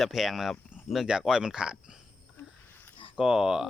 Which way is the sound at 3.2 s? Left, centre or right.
Centre.